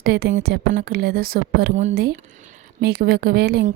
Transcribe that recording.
అయితే ఇంక చెప్పనక్కర్లేదు, సూపర్గా ఉంది. మీకు ఒకవేళ ఇంకా.